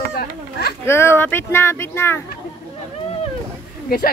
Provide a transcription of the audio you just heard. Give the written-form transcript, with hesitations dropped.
Go, hapit na, hapit na.